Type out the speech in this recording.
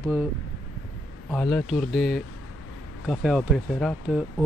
Alături de cafeaua preferată,